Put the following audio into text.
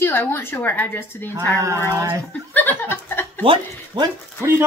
I won't show our address to the entire world. What? What? What are you